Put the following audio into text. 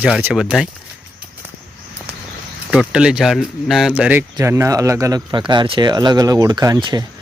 ઝાડ છે બધાય. ટોટલી ઝાડના, દરેક ઝાડના અલગ અલગ પ્રકાર છે, અલગ અલગ ઓળખાણ છે.